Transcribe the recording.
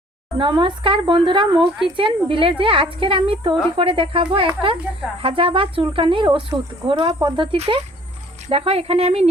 নমস্কার বন্ধুরা, মৌ কিচেন ভিলেজে আজকের আমি তৈরি করে দেখাবো একটা হাজা বা চুলকানির ওষুধ ঘরোয়া পদ্ধতিতে। দেখো, এখানে আমি